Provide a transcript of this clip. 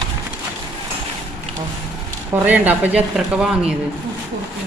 കുറേ ഉണ്ട്. അപ്പം ഇജ്ജ് എത്രയൊക്കെ വാങ്ങിയത്?